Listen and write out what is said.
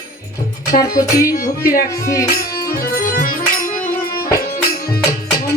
তার প্রতি ভক্তি রাখছি।